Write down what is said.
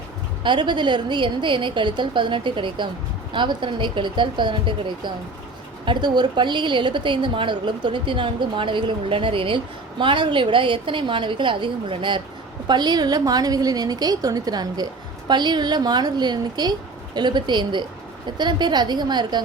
60இலிருந்து எந்த எண்ணை கழித்தால் 18 கிடைக்கும்? 42ஐ கழித்தால் 18 கிடைக்கும். அடுத்து, ஒரு பள்ளியில் 75 மாணவர்களும் 94 மாணவிகளும் உள்ளனர் எனில் மாணவர்களை விட எத்தனை மாணவிகள் அதிகம் உள்ளனர்? பள்ளியில் உள்ள மாணவிகளின் எண்ணிக்கை 94, பள்ளியில் உள்ள மாணவர்களின் எண்ணிக்கை 75. எத்தனை பேர் அதிகமாக இருக்காங்க?